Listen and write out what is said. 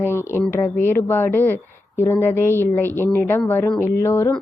என்ற வேறுபாடு இருந்ததேயில்லை. என்னிடம் வரும் எல்லோரும்.